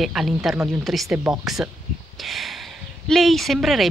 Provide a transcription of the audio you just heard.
All'interno di un triste box. Lei sembrerebbe